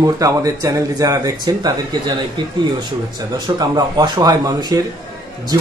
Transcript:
মুহূর্তে আমাদের চ্যানেলটি যারা দেখছেন তাদেরকে জানাই প্রীতি ও শুভেচ্ছা। দর্শক, আমরা অসহায় মানুষের।